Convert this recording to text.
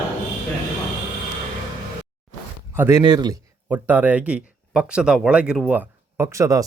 ವಿನಂತಿ ಮಾಡ್ತೀನಿ. ಅದೇನೇ ಇರಲಿ, ಒಟ್ಟಾರೆಯಾಗಿ ಪಕ್ಷದ ಒಳಗಿರುವ ಪಕ್ಷದ.